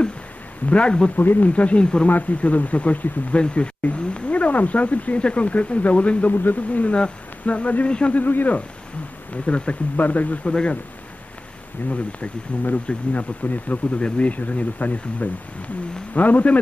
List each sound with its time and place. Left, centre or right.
0.7 s speech: left
1.1 s a man's voice: left
1.5 s speech: left
2.0 s speech: left
6.3 s speech: left
8.2 s a man's voice: left
9.5 s a man's voice: left
10.4 s speech: left
11.9 s a man's voice: left